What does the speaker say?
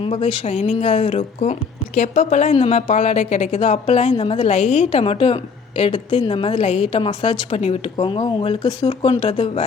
ரொம்பவே ஷைனிங்காக இருக்கும். உங்களுக்கு எப்பப்போல்லாம் இந்த மாதிரி பாலாடை கிடைக்குதோ அப்போல்லாம் இந்த மாதிரி லைட்டாக மட்டும் எடுத்து இந்த மாதிரி லைட்டாக மசாஜ் பண்ணி விட்டுக்கோங்க. உங்களுக்கு சுருக்கன்றது.